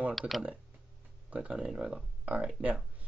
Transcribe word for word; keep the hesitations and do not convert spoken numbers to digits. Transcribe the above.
Want to click on that. Click on Android Lock. Alright, now.